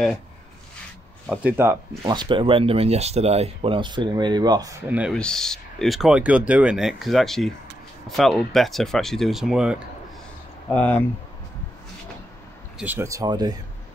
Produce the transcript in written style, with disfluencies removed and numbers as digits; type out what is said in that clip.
I did that last bit of rendering yesterday when I was feeling really rough, and it was quite good doing it because actually I felt better for actually doing some work. Just got to tidy.